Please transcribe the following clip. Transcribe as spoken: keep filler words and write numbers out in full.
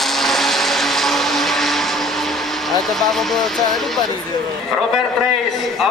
Ale to bávo bylo docela nedupaný, ty vole. Robert Reis.